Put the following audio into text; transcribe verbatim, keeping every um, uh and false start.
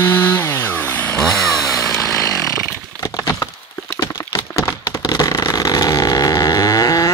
(no speech)